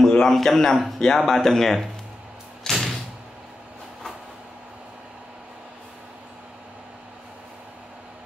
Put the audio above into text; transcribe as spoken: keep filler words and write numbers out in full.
mười lăm chấm năm, giá ba trăm ngàn.